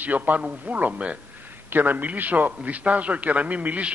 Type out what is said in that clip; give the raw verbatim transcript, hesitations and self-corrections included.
Οπάνου βούλομαι και να μιλήσω, διστάζω και να μην μιλήσω.